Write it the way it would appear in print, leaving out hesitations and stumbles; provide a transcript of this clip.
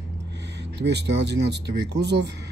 211 кузов.